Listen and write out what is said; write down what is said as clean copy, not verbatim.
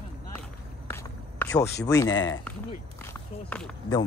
今日渋いね。でも。